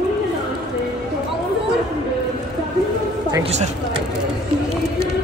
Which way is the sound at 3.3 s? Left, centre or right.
Right.